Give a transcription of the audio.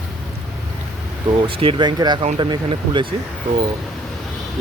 তো স্টেট ব্যাংকের অ্যাকাউন্ট আমি এখানে খুলেছি। তো।